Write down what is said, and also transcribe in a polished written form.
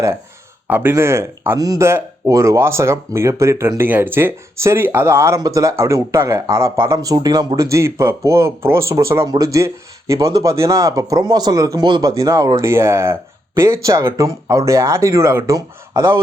அப்படின்னு அந்த ஒரு வாசகம் மிகப்பெரிய ட்ரெண்டிங் ஆகிடுச்சு. சரி, அது ஆரம்பத்தில் அப்படியே விட்டாங்க. ஆனால் படம் ஷூட்டிங்லாம் முடிஞ்சு இப்போ போஸ்ட் ப்ரொமோஷன்லாம் முடிஞ்சு இப்போ வந்து பார்த்தீங்கன்னா இப்போ ப்ரொமோஷனில் இருக்கும்போது பார்த்தீங்கன்னா அவருடைய பேச்சாகட்டும், அவருடைய ஆட்டிடியூட் ஆகட்டும், அதாவது.